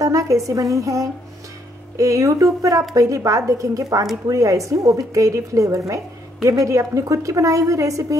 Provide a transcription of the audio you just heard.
बताना कैसी बनी है। यूट्यूब पर आप पहली बार देखेंगे पानी पूरी आइसक्रीम, वो भी कैरी फ्लेवर में। ये मेरी अपनी खुद की बनाई हुई रेसिपी।